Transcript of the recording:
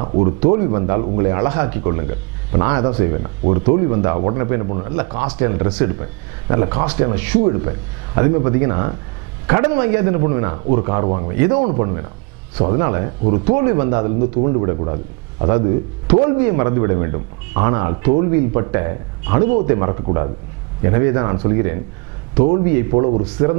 ஒரு தோல்வி வந்தால் உங்களை அழகாக்கி கொள்ளுங்கள். இப்போ நான் எதான் செய்வேன், ஒரு தோல்வி வந்தால் உடனே போய் என்ன பண்ணுவேன், நல்ல காஸ்ட்லியான ட்ரெஸ் எடுப்பேன், நல்ல காஸ்ட்லியான ஷூ எடுப்பேன். அதேமாதிரி பார்த்தீங்கன்னா கடன் வாங்கியாவது என்ன பண்ணுவேன்னா ஒரு கார் வாங்குவேன், ஏதோ ஒன்று பண்ணுவேன். ஸோ அதனால் ஒரு தோல்வி வந்தால் அதிலிருந்து துவண்டு விடக்கூடாது. அதாவது தோல்வியை மறந்து விட வேண்டும், ஆனால் தோல்வியில் பட்ட அனுபவத்தை மறக்கக்கூடாது. எனவே தான் நான் சொல்கிறேன், தோல்வியைப் போல ஒரு சிறந்த